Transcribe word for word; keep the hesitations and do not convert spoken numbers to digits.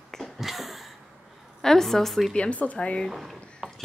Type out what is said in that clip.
I'm so sleepy. I'm still tired.